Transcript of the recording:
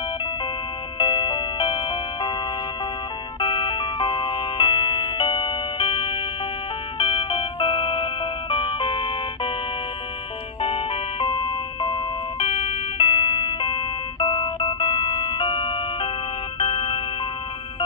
(no speech)